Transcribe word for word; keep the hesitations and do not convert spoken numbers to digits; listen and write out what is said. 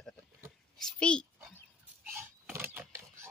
His feet.